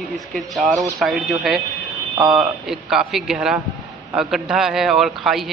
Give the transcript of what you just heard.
इसके चारों साइड जो है एक काफ़ी गहरा गड्ढा है और खाई है।